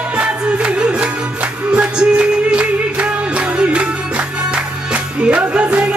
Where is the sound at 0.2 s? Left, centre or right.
Right.